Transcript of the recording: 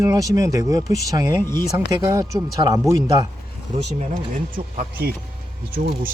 하시면 되고요. 표시창에 이 상태가 좀 잘 안 보인다 그러시면은 왼쪽 바퀴 이쪽을 보시면.